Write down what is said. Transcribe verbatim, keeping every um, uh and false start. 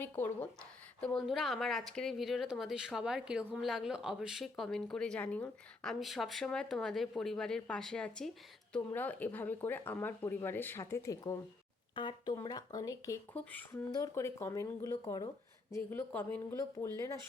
করব। তো বন্ধুরা, আমার আজকের এই ভিডিওটা তোমাদের সবার কীরকম লাগলো অবশ্যই কমেন্ট করে জানিও। আমি সবসময় তোমাদের পরিবারের পাশে আছি, তোমরাও এভাবে করে আমার পরিবারের সাথে থেকো। আর তোমরা অনেকে খুব সুন্দর করে কমেন্টগুলো করো, যেগুলো কমেন্টগুলো পড়লে না।